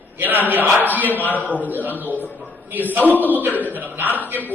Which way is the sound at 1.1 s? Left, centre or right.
Left.